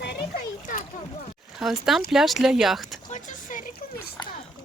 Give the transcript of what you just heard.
А ось там пляж для яхт.